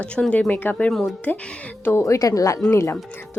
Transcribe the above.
পছন্দের মেকআপের মধ্যে, তো ওইটা নিলাম। তো।